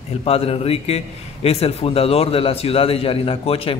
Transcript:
El padre Enrique es el fundador de la ciudad de Yarinacocha en